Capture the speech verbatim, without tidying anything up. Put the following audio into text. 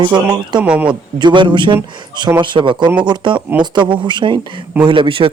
কর্মকর্তা মোহাম্মদ জুবাইর হোসেন, সমাজসেবা কর্মকর্তা মোস্তাফা হোসাইন, মহিলা বিষয়ক।